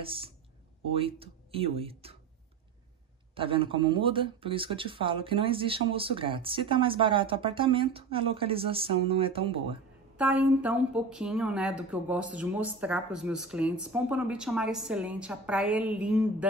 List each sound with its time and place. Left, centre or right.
0.0 s speech: centre
3.3 s speech: centre
10.1 s speech: centre